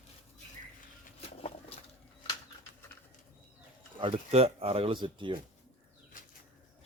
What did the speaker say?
അടുത്ത അറകൾ സെറ്റ് ചെയ്യണം.